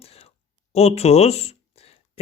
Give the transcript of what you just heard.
30.